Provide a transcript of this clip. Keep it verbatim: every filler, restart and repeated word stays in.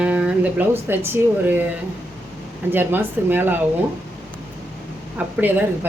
இந்த ப்ளவுஸ் தைச்சி ஒரு அஞ்சாறு மாதத்துக்கு மேலே ஆகும். அப்படியே தான் இருக்குது.